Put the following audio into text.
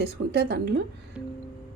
చేసుకుంటే దాంట్లో.